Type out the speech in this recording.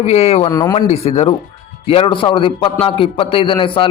ವ್ಯಯವನ್ನು ಮಂಡಿಸಿದರು. 2024-25ನೇ ಸಾಲಿನ.